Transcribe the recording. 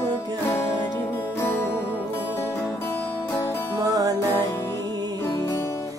गर्यौ मलाई।